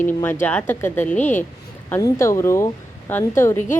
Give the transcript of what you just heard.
ನಿಮ್ಮ ಜಾತಕದಲ್ಲಿ ಅಂಥವರಿಗೆ.